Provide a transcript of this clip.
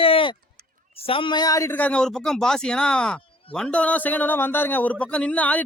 செம்மையா ஆடிட்டு இருக்காங்க. ஒரு பக்கம் பாசி, ஏன்னா ஒன் டவுனோ செகண்ட் டவுனோ வந்தாருங்க. ஒரு பக்கம் நின்று ஆடிட்டு.